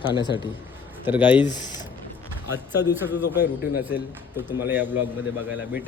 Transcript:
खाण्यासाठी. तर गाईज, आजचा दिवसाचा जो काही रुटीन असेल तो तुम्हाला या ब्लॉगमध्ये बघायला भेटेल.